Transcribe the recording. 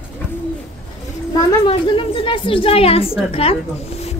Mama, možda nam doneseš dva jastuka?